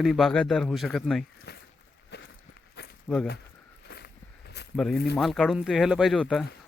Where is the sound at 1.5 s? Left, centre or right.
Left.